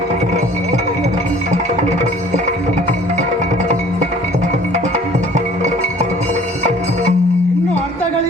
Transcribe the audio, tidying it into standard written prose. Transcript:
ಇನ್ನು ಅರ್ಧ.